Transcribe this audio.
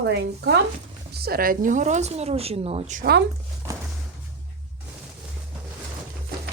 Маленька, середнього розміру, жіноча.